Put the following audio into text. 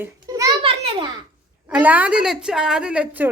ഞാൻ പറഞ്ഞുതരാം. അല്ല, ആദ്യം ലച്ചു, ആദ്യം ലച്ചു.